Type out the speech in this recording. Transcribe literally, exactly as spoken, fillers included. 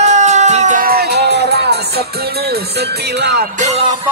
Tiga orang, sepuluh, sembilan, delapan.